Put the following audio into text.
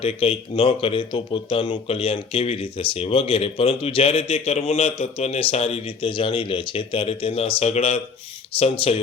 કંઈક ન કરે તો પોતાનું કલ્યાણ કેવી રીતે થશે વગેરે. પરંતુ જ્યારે તે કર્મોના તત્વને સારી રીતે જાણી લે છે ત્યારે તેના સઘળા સંશયો.